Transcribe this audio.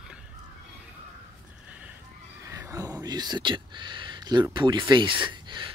Oh, you're such a little pooty face.